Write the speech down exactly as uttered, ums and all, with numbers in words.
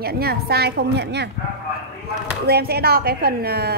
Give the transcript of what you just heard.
Nhận nha, sai không nhận nha. Giờ em sẽ đo cái phần.